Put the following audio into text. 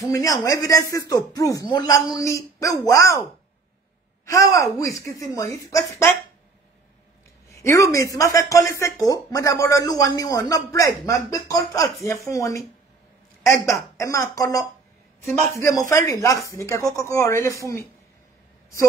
Fún mi ní àwọn evidences to prove. Mo lánú ní pé wow, how I wish kí ti mọ̀ yín tipẹ́tipẹ́. Irú mi tí máa fẹ́ kọ́lé sẹ́kọ̀ọ́, Madam Ọrẹolúwa ní wọn ná bread, máa gbé contract yẹn fún wọn ní ẹgbà, ẹ máa kọ́ lọ. Tí n bá ti dé, mo fẹ́ relax ní kẹ́kọ̀ọ́ kọ́kọ́ rẹ lé fún mi. So.